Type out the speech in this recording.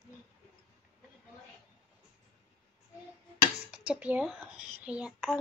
Sekejap ya, saya.